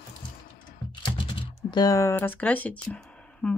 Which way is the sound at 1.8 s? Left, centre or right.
Left.